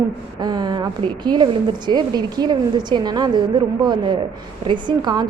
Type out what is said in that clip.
அப்படி கீழே விழுந்துருச்சு. பட் இது கீழே விழுந்துருச்சு என்னென்னா, அது வந்து ரொம்ப அந்த ரெசின் காஞ்ச.